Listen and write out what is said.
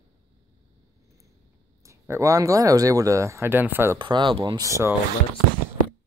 Alright, well, I'm glad I was able to identify the problem, so let's